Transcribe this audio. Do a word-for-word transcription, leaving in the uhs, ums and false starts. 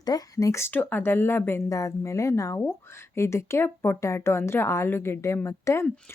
Next ಅದೆಲ್ಲ ಬೆಂದಾದಮೇಲೆ ನಾವು ಇದಕ್ಕೆ ಪೊಟ್ಯಾಟೊ ಅಂದರೆ ಆಲೂಗೆಡ್ಡೆ ಮತ್ತು.